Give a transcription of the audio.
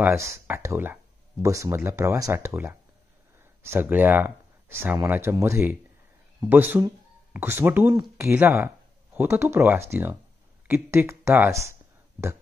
प्रवास आठवला, बसमधला प्रवास आठवला. सगळ्या सामानाच्या मध्ये बसून घुसमटून केला होता तो प्रवास तिनं. कित्येक तास.